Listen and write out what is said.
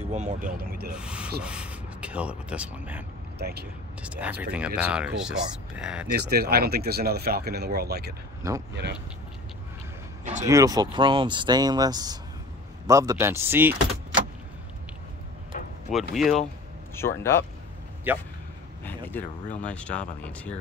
One more build and we did it. So. Killed it with this one, man. Thank you. Just everything about it is just bad. I don't think there's another Falcon in the world like it. Nope. You know? Beautiful chrome, stainless. Love the bench seat. Wood wheel, shortened up. Yep. Man, they did a real nice job on the interior.